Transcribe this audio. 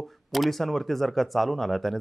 पोलिसांवरती जर का चालून आला, त्याने.